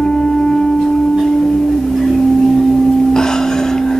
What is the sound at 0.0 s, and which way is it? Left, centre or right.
Singing bowl, centre.